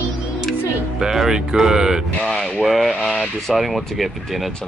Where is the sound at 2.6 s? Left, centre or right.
Centre.